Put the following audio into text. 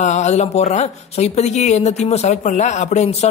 அதெல்லாம் போடுறேன். ஸோ இப்போதைக்கு எந்த தீமும் செலக்ட் பண்ணல, அப்படியே இன்ஸ்டால்.